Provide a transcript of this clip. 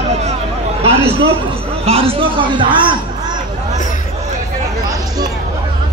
بعد اذنكم، بعد اذنكم يا جدعان.